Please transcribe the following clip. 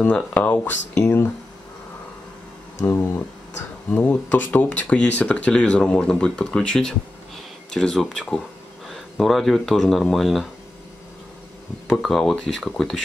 На AUX in. Ну, вот. Ну, то, что оптика есть, это к телевизору можно будет подключить через оптику. Но радио тоже нормально. ПК вот есть какой-то.